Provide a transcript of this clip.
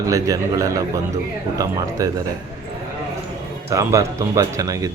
ಆಗಲೇ ಜನಗಳೆಲ್ಲ ಬಂದು ಊಟ ಮಾಡ್ತಾ ಇದ್ದಾರೆ. ಸಾಂಬಾರು ತುಂಬ ಚೆನ್ನಾಗಿದೆ.